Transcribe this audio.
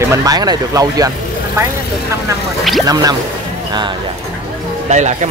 Thì mình bán ở đây được lâu chưa anh? Anh bán được 5 năm rồi. 5 năm. À dạ. Đây là cái.